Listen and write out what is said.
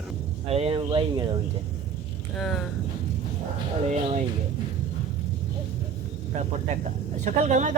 ಅಳೆ wainge donte. Ale wainge. Ta poteka. Sokal galna.